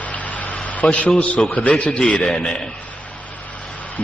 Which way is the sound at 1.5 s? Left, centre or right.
Left.